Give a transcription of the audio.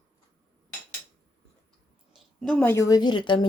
Думаю, ви вірите мені.